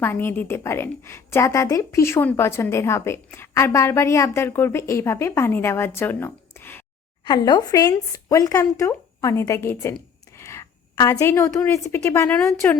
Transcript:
বানিয়ে দিতে পারেন, যা তাদের ভীষণ পছন্দের হবে আর বারবারই আবদার করবে এইভাবে বানিয়ে দেওয়ার জন্য। Hello friends, welcome to Anita kitchen. আজ এই নতুন রেসিপিটি বানানোর জন্য